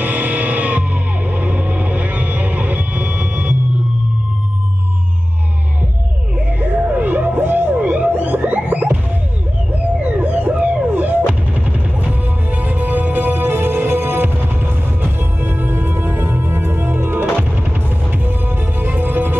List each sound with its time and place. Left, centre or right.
0.0 s music: right
6.6 s a sound: right
7.0 s music: right
7.7 s a sound: right
10.0 s emergency vehicle: right
12.0 s music: right